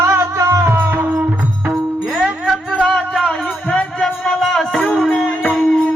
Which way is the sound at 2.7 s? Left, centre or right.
Centre.